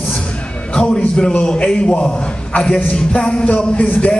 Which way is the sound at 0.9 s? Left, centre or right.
Centre.